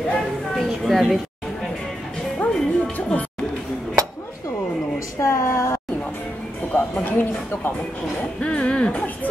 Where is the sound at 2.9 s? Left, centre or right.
Left.